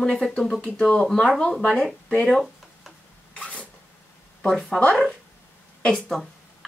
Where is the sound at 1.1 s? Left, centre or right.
Centre.